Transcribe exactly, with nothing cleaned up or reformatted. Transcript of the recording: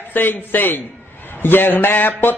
ផ្សេងផ្សេងយ៉ាងណាពុទ្ធ។